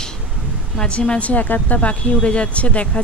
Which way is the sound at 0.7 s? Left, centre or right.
Centre.